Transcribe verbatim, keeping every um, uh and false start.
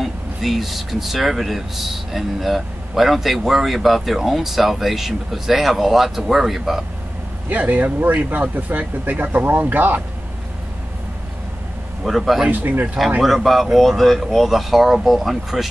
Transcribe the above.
These conservatives and uh, why don't they worry about their own salvation, because they have a lot to worry about. Yeah, they have worry about the fact that they got the wrong God. What about wasting their time. And what about all the all the horrible unchristian